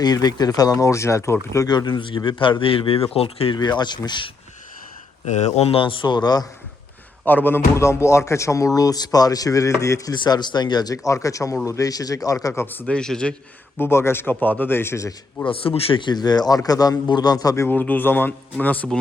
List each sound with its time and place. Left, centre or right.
0.0 s speech: left
1.6 s a man's voice: left
3.5 s speech: left
5.8 s speech: left
7.3 s speech: left
10.2 s speech: left
12.5 s speech: left
12.9 s a man's voice: centre
13.7 s speech: left
15.4 s speech: left
17.7 s speech: left